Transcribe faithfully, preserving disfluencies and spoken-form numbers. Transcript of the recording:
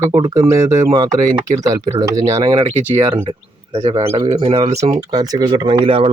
കൊടുക്കുന്നത് മാത്രമേ എനിക്കൊരു താല്പര്യമുള്ളൂ. എന്ന് വെച്ചാൽ ഞാനങ്ങനെ ഇടയ്ക്ക് ചെയ്യാറുണ്ട്. എന്താ വെച്ചാൽ വേണ്ട മിനറൽസും കാൽസ്യമൊക്കെ കിട്ടണമെങ്കിൽ ആ വെള്ളം.